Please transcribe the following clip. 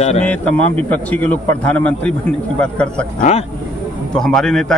में तमाम विपक्षी के लोग प्रधानमंत्री बनने की बात कर सकते हैं, तो हमारे नेता।